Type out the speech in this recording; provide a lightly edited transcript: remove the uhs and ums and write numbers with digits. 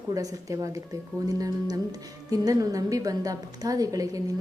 ಕೂಡ ಸತ್ಯವಾಗಿರಬೇಕು. ನಿನ್ನನ್ನು ನಂಬಿ ಬಂದ ಭಕ್ತಾದಿಗಳಿಗೆ ನೀನು.